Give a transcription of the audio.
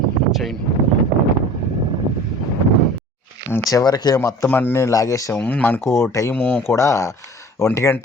Chain. చివరికి మొత్తం అన్నీ లాగేసాము. మనకు టైము కూడా 1 గంట.